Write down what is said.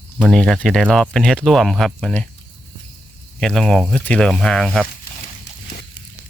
วันนี้ก็สิได้รอบเป็นเฮ็ดร่วมครับวันนี้ เฮ็ดละโงกคือสิเริ่มห่างครับ